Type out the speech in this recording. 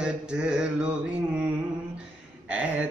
ලොවින්.